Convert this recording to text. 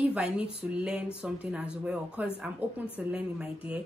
If I need to learn something as well, because I'm open to learning, my dear.